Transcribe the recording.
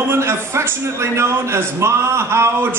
Woman affectionately known as Ma Hao.